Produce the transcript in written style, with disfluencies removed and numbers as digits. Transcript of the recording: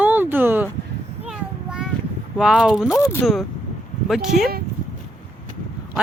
Oldu? Wow, ne oldu? Bakayım.